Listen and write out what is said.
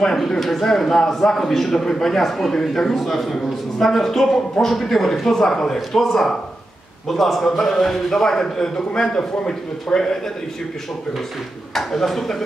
Резервів на заходи щодо придбання спортінвентарю. Ставлю, хто, прошу підтримати, хто за, колеги, хто за? Будь ласка, давайте документи оформить і все, пішов вперед. Наступне.